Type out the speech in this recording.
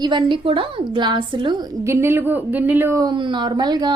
ఇవన్నీ కూడా గ్లాసులు, గిన్నెలు నార్మల్గా.